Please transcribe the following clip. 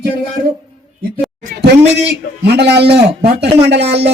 గారు 9 మండలాల్లో భర్త మండలాల్లో.